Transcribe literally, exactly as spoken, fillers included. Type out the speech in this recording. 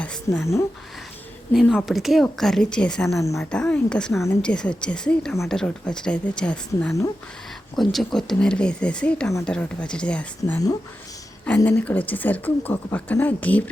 చేస్తున్నాను. నేను అప్పటికే ఒక కర్రీ చేశాను అనమాట. ఇంకా స్నానం చేసి వచ్చేసి టమాటా రోటి పచ్చడి అయితే చేస్తున్నాను. కొంచెం కొత్తిమీర వేసేసి టమాటా రోటి పచ్చడి చేస్తున్నాను. అండ్ then ఇక్కడ వచ్చేసరికి ఇంకొక పక్కన ఘీ.